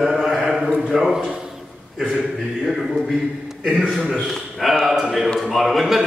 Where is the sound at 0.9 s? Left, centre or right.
Centre.